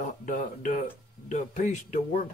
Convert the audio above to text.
The piece, the work.